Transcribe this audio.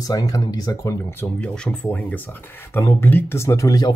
Sein kann in dieser Konjunktion, wie auch schon vorhin gesagt. Dann obliegt es natürlich auch